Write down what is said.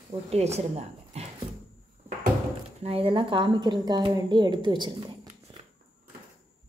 ஒட்டி வச்சுருந்தாங்க. நான் இதெல்லாம் காமிக்கிறதுக்காக வேண்டி எடுத்து வச்சுருந்தேன்.